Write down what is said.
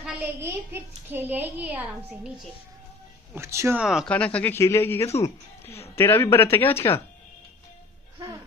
खा लेगी फिर खेल आएगी आराम से नीचे। अच्छा, खाना खा के खेल आएगी क्या तू? तेरा भी व्रत है क्या आज का? हाँ।